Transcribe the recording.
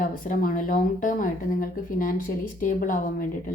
അവസരമാണ് long term ആയിട്ട് നിങ്ങൾക്ക് ഫിനാൻഷ്യലി സ്റ്റേബിൾ ആവാൻ വേണ്ടിയിട്ട്.